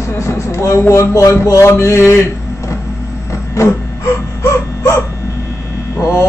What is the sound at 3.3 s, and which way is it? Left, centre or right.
Printer, left.